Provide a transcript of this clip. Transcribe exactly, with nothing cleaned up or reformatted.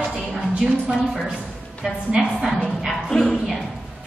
Day on June twenty-first. That's next Sunday at three P M.